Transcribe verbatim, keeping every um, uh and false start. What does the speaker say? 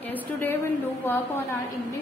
Yes, today we'll do work on our English.